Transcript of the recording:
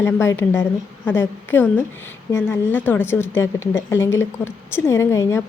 അലമ്പായിട്ടുണ്ടായിരുന്നു. അതൊക്കെ ഒന്ന് ഞാൻ നല്ല തുടച്ച് വൃത്തിയാക്കിയിട്ടുണ്ട്. അല്ലെങ്കിൽ കുറച്ച് നേരം കഴിഞ്ഞാൽ.